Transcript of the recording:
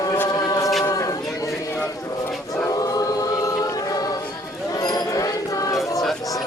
Отця і Сина.